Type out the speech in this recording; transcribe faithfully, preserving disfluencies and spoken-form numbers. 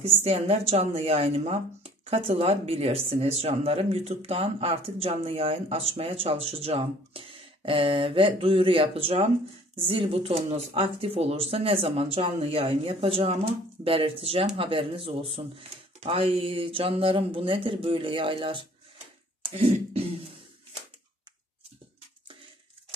İsteyenler canlı yayınıma katılabilirsiniz canlarım. YouTube'dan artık canlı yayın açmaya çalışacağım. Ee, ve duyuru yapacağım. Zil butonunuz aktif olursa ne zaman canlı yayın yapacağımı belirteceğim. Haberiniz olsun. Ay canlarım, bu nedir böyle yaylar?